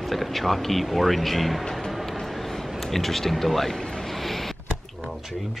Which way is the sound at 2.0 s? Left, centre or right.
Centre.